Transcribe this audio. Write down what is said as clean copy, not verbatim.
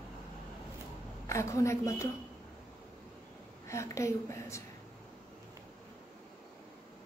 এখন একমাত্র একটাই উপায় আছে।